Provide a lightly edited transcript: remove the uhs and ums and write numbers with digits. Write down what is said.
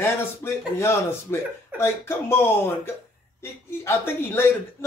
Banana split, Rihanna split. Like, come on. I think he later.